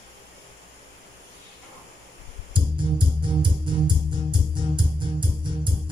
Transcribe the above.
(no speech)